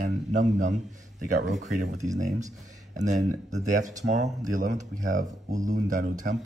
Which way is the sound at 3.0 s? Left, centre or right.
Right.